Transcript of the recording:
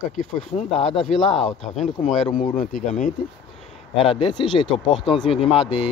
Que foi fundada a Vila Alta. Tá vendo como era o muro antigamente? Era desse jeito, o portãozinho de madeira.